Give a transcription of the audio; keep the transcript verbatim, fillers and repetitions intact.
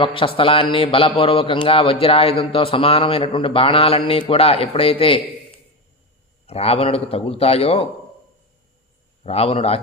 వక్షస్థలాన్ని బలపూర్వకంగా వజ్రాయుధంతో సమానమైనటువంటి బాణాలన్నీ కూడా ఎప్పుడైతే రావణుడికి తగులుతాయో రావణుడు.